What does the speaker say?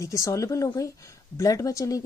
देखिए सॉल्युबल हो गई, ब्लड में चली।